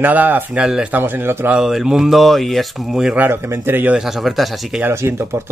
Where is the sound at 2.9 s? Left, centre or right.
Centre.